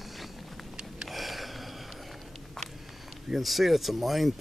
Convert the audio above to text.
You can see it's a mine